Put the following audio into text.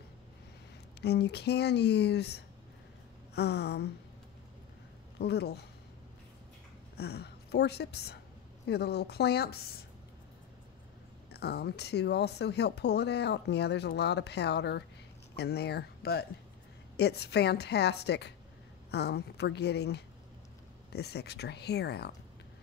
And you can use little forceps, you know, the little clamps, to also help pull it out. And yeah, there's a lot of powder in there, but it's fantastic for getting this extra hair out.